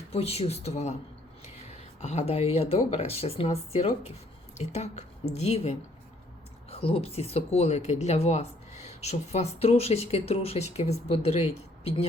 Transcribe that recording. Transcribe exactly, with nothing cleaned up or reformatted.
Почувствувала. Гадаю, я добре, з шістнадцяти років. І так, діви, хлопці, соколики, для вас, щоб вас трошечки-трошечки взбодрить, підняти.